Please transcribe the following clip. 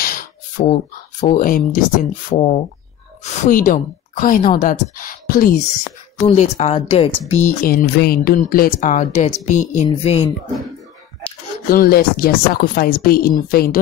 for this thing, for freedom, crying out that please don't let our death be in vain. Don't let our death be in vain. Don't let their sacrifice be in vain.